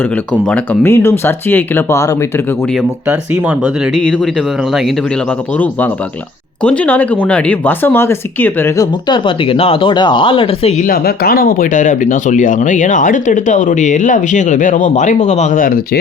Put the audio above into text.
அவர்களுக்கும் வணக்கம். மீண்டும் சர்ச்சையை கிளப்ப ஆரம்பித்திருக்கக்கூடிய முக்தார் சீமான் பதிலடி. இது குறித்த விவரங்கள் தான் இந்த வீடியோவில் பார்க்க போறோம். வாங்க பார்க்கலாம். கொஞ்ச நாளுக்கு முன்னாடி வசமாக சிக்கிய பிறகு முக்தார் பார்த்தீங்கன்னா அதோட ஆள் அட்ரஸே இல்லாமல் காணாமல் போயிட்டாரு அப்படின்னு தான் சொல்லி ஆகணும். ஏன்னா அடுத்தடுத்து அவருடைய எல்லா விஷயங்களுமே ரொம்ப மறைமுகமாக தான் இருந்துச்சு.